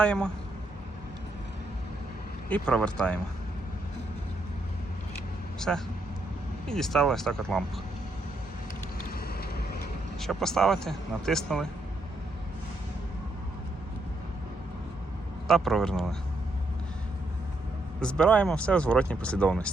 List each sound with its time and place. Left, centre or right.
0.0 s speech: centre
2.5 s speech: centre
5.5 s a man's voice: centre
9.2 s vehicle: left
10.2 s speech: centre
15.4 s speech: centre
18.0 s speech: centre